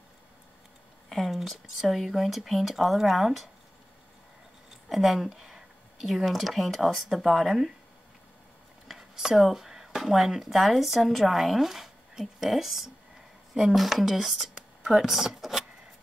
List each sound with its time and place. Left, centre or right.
1.0 s speech: centre
4.8 s speech: centre
8.8 s speech: centre
14.5 s a sound: centre
15.0 s speech: centre